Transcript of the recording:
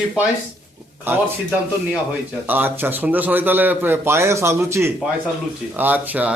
পায়েস খাওয়ার সিদ্ধান্ত নেওয়া হয়েছে। আচ্ছা, সন্ধ্যার সময় তাহলে পায়েস আর লুচি। পায়েস আর লুচি। আচ্ছা।